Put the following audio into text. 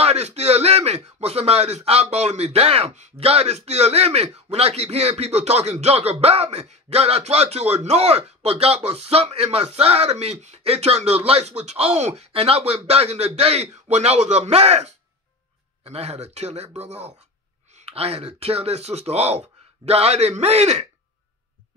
God is still in me when somebody is eyeballing me down. God is still in me when I keep hearing people talking junk about me. God, I try to ignore it, but God put something in my side of me. It turned the light switch on, and I went back in the day when I was a mess. And I had to tell that brother off. I had to tell that sister off. God, I didn't mean it.